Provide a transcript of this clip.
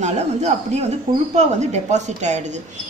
வந்து அப்படியே வந்து கொழுப்பாக வந்து டெபாசிட் ஆகிடுது.